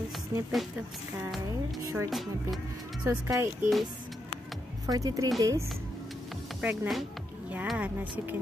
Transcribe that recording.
Snippet of Sky, short snippet. So Sky is 43 days pregnant. Yeah, and as you can